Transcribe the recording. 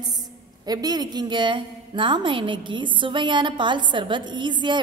எப்படி இருக்கீங்க? நாம இன்னைக்கு சுவையான பால் சர்பத் ஈஸியாக.